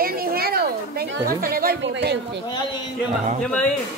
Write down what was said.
Ligero, 20, ¿cuánto le doy? 20. ¿Quién va? ¿Quién va a ir?